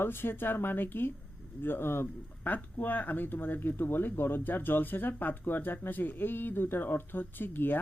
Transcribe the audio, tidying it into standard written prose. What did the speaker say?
জলসেচার মানে কি? পাতকুয়া, আমি তোমাদেরকে একটু বলি, গরজ যার জলসেচার, পাতকুয়ার যাক না সে, এই দুইটার অর্থ হচ্ছে গিয়া।